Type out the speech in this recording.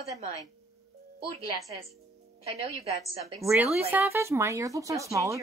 Than mine. Glasses. I know you got something. Really, Savage? My earlobes are smaller.